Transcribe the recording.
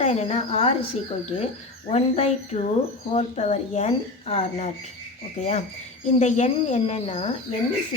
என்னென்னா R is equal to 1 by 2 whole power n R naught, ஓகேயா? இந்த என் என்னென்னா என் இஸ்.